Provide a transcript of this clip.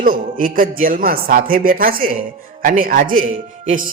એક જ જેલમાં સાથે બેઠા છે અને આજે એ.